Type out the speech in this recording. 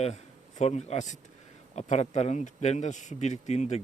Formik asit aparatlarının diplerinde su biriktiğini de